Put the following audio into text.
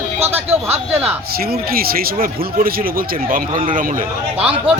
কথা কেউ ভাবছে না। সিঙ্গুর কি সেই সময় ভুল করেছিল বলছেন বামফ্রন্টের আমলে? বামফ্রন্ট।